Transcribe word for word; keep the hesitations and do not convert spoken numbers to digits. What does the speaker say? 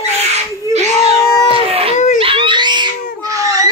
Yes, Louie's the man.